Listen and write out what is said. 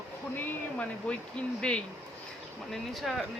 তখনই মানে বই কিনবেই, মানে নেশা।